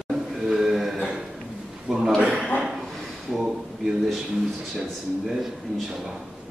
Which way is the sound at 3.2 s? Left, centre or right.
Centre.